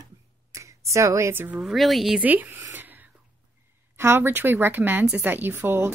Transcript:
So it's really easy. How Richway recommends is that you fold